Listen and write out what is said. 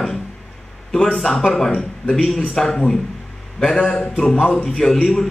Towards the upper body, the being will start moving. Whether through mouth, if you have lived